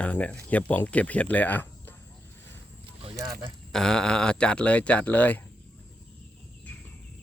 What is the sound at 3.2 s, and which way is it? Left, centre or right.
Speech, right.